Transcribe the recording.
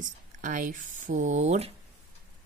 I4.